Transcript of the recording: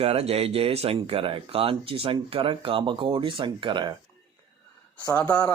Jaya Jaya Sankara, Kanchi Sankara, Kamakoti Sankara. Satara.